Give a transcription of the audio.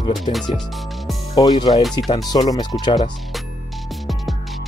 Advertencias. Oh Israel, si tan solo me escucharas.